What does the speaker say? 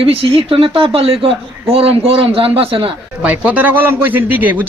বেশি একটু না তাপ বাড়লে গরম গরম জান বাঁচে না। ভাই কথাটা কলাম কইছেন ঠিকই।